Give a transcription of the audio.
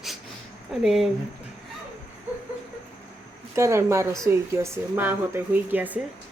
અને કરણ મારો સૂઈ ગયો છે, માં હોતે સૂઈ ગયા છે.